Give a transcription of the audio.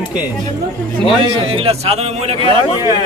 এগুলা সাধারণ মহিলাকে।